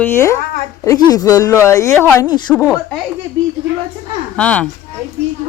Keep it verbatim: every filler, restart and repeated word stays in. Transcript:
ইয়ে এটা কি ইয়ে হয়নি শুভ? এই যে বীজগুলো আছে না, হ্যাঁ। এই বীজ।